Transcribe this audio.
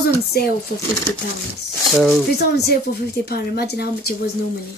On sale for £50. So if it's on sale for £50, imagine how much it was normally.